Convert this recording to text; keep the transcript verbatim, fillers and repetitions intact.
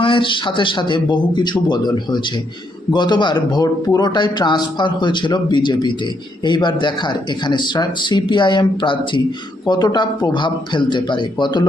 সময়ের সাথে সাথে বহু কিছু বদল হয়েছে। গতবার ভোট পুরোটাই ট্রান্সফার হয়েছিল বিজেপিতে। এইবার দেখার এখানে সিপিআইএম প্রার্থী কতটা প্রভাব ফেলতে পারে। গত।